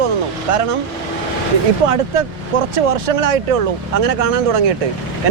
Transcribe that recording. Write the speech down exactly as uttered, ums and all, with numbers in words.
തോന്നുന്നു. കാരണം ഇപ്പോൾ അടുത്ത കുറച്ച് വർഷങ്ങളായിട്ടേ ഉള്ളൂ അങ്ങനെ കാണാൻ തുടങ്ങിയിട്ട്.